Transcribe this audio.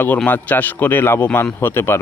মাগুর মাছ চাষ করে লাভবান হতে পারবে।